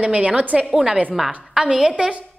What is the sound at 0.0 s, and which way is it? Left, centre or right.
Speech, right.